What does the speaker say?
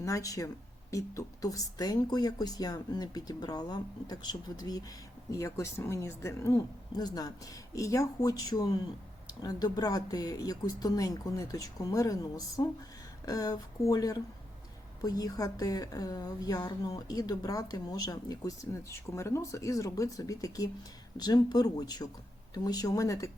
Наче і товстенько якось я не підібрала, так щоб вдві якось мені ну, не знаю. І я хочу добрати якусь тоненьку ниточку мериносу в колір, поїхати в ярну і добрати, може, якусь ниточку мериносу і зробити собі такий джемперочок. Тому що у мене